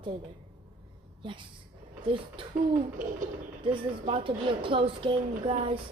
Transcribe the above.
Yes, there's two. This is about to be a close game, you guys.